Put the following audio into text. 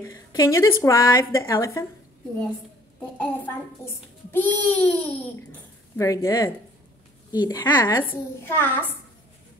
Can you describe the elephant? Yes, the elephant is big. Very good. It has. It has.